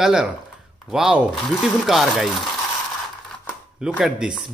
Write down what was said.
Color. Wow, beautiful car guys. Look at this.